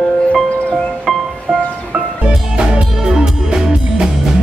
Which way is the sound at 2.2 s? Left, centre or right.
Right.